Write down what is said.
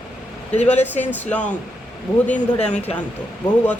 যদি বলে since long, বহুদিন ধরে আমি ক্লান্ত, বহু বছর।